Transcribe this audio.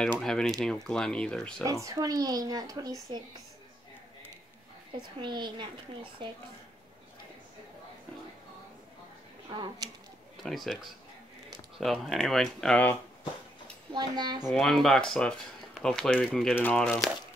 I don't have anything of Glenn either, so. It's 28, not 26. It's 28, not 26. Oh. 26. So anyway, one box left. Hopefully we can get an auto.